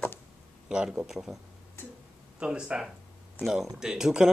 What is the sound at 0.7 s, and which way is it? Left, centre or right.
Speech, centre.